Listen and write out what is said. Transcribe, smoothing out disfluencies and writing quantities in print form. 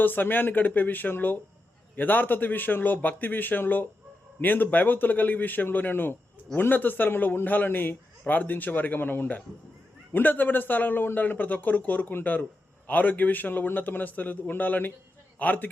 సమయాన్ని గడిపే విషయంలో, యథార్థత విషయంలో, భక్తి విషయంలో, నేను భయభక్తులు కలిగే విషయంలో నేను ఉన్నత స్థలంలో ఉండాలని ప్రార్థించే వారిగా మనం ఉండాలి. ఉన్నతమైన స్థలంలో ఉండాలని ప్రతి ఒక్కరూ కోరుకుంటారు. ఆరోగ్య విషయంలో ఉన్నతమైన స్థలం ఉండాలని, ఆర్థిక.